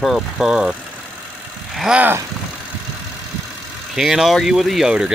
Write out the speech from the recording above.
Purr, purr. Ha! Can't argue with a Yoder,